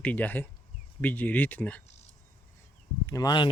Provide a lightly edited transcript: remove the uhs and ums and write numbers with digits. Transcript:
તૂટી જાહે બીજી રીતના. માણસને.